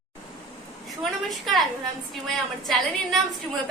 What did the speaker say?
শুভ নমস্কার, আমি হলাম শ্রীময়। আমার চ্যানেলের নাম শ্রীময়।